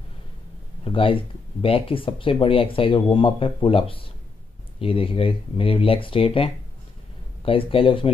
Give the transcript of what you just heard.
Guys back की सबसे बढ़िया एक्सरसाइज और वार्म अप है पुलअप्स। ये देखिए गाइस, मेरे लेग स्ट्रेट है। गाइस कई लोग इसमें।